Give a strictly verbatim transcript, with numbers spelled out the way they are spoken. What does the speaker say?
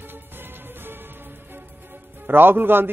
ராகுல் காந்தி.